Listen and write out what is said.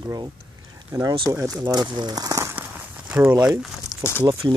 Grow. And I also add a lot of perlite for fluffiness.